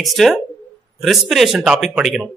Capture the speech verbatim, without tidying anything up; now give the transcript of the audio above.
Next respiration topic படிக்கணும்.